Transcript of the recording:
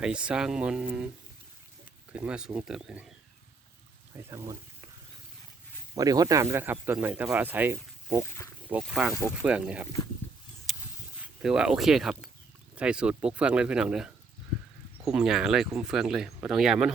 ไผ่สร้างมน ขึ้นมาสูงเติบเลยนี่ ไผ่สร้างมน บ่ได้หดน้ำนะครับต้นไม้แต่ว่าอาศัยปกฟางปกเฟืองนี่ครับ ถือว่าโอเคครับ ใส่สูตรปกเฟืองเลยพี่น้องเด้อ คุ้มหญ้าเลยคุ้มเฟืองเลยบ่ต้องยามัน